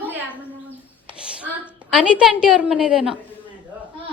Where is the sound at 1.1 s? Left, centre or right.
Centre.